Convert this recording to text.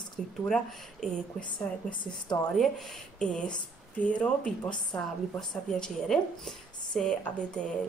Scrittura e queste storie e spero vi possa piacere. Se avete